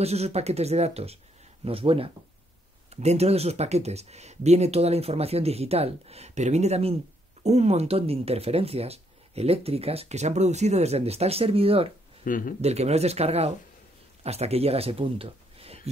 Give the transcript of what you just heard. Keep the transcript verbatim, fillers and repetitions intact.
Esos paquetes de datos no es buena. Dentro de esos paquetes viene toda la información digital, pero viene también un montón de interferencias eléctricas que se han producido desde donde está el servidor Ujú. Del que me lo has descargado hasta que llega a ese punto.